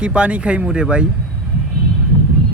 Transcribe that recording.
কি পানি খাই মুরে ভাই।